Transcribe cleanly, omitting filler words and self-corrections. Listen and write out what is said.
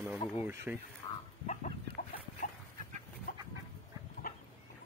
No roxo, hein?